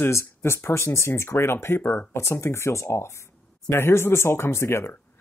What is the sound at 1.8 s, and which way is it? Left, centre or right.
Speech, left.